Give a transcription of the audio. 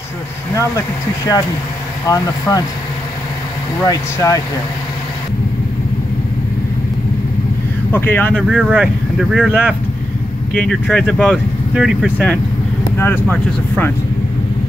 So it's not looking too shabby on the front right side here. Okay, on the rear right and the rear left, again, your tread's about 30%, not as much as the front.